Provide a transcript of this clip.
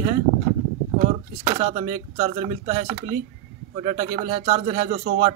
है और इसके साथ हमें एक चार्जर मिलता है सिंपली, और डाटा केबल है। चार्जर है जो 100 वाट।